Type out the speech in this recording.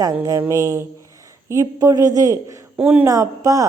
தங்கமே, இப்பொழுது உன் அப்பா.